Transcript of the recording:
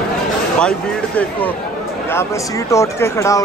भाई भीड़ देखो, यहाँ पे सीट उठ के खड़ा।